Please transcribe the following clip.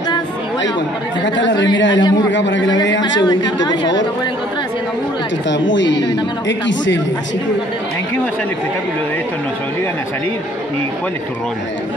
Y bueno, acá está la remera de la murga para que la vean. Un segundito, por favor. Esto está muy XL. ¿En qué va a ser el espectáculo de esto? ¿Nos obligan a salir? ¿Y cuál es tu rol?